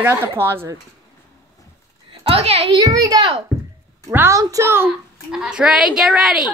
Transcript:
Forgot to pause it. Okay, here we go. Round two. Trey, get ready.